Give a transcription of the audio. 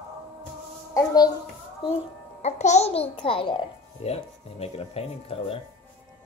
I'm making a painting color. Yep, you're making a painting color.